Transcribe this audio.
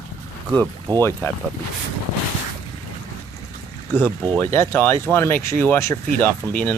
Good boy, Kai Puppy. Good boy. That's all. I just want to make sure you wash your feet off from being in